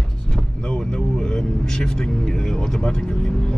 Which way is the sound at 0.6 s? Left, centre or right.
Centre.